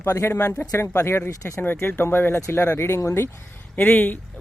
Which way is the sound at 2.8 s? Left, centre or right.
Left.